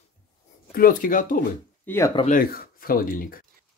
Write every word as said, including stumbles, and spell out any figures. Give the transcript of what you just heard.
Клёцки готовы, я отправляю их в холодильник.